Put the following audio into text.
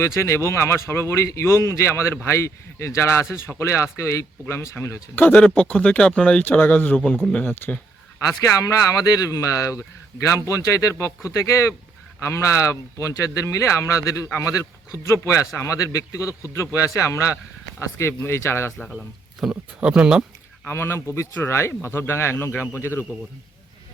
হয়েছেন এবং আমার সর্বোপরি ইয়ং যে আমাদের ভাই যারা আছেন সকলে আজকে এই প্রোগ্রামে সামিল হয়েছেন। কাদের পক্ষ থেকে আপনারা এই চারা গাছ রোপণ করলেন আজকে? আজকে আমরা আমাদের গ্রাম পঞ্চায়েতের পক্ষ থেকে আমরা পঞ্চায়েতদের মিলে আমাদের ক্ষুদ্র প্রয়াস, আমাদের ব্যক্তিগত ক্ষুদ্র প্রয়াসে আমরা আজকে এই চারা গাছ লাগালাম। ধন্যবাদ। আপনার নাম? আমার নাম পবিত্র রায়, মাধবডাঙ্গা ১ নং গ্রাম পঞ্চায়েতের উপপ্রধান।